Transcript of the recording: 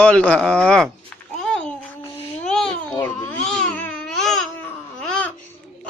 Pol beli.